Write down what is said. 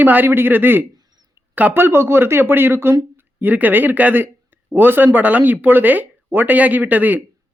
மாறிவிடுகிறது. கப்பல் போக்குவரத்து எப்படி இருக்கும்? இருக்கவே இருக்காது. ஓசோன் படலம் இப்பொழுதே ஓட்டையாகிவிட்டது.